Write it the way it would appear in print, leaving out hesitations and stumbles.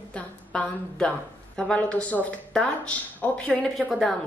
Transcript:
Τα πάντα. Θα βάλω το Soft Touch, όποιο είναι πιο κοντά μου.